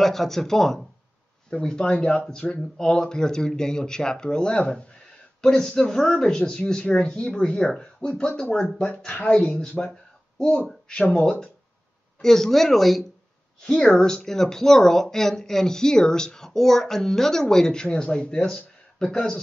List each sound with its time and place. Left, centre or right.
0.0 s speech: centre
1.5 s speech: centre
9.4 s speech: centre
13.6 s a woman's voice: centre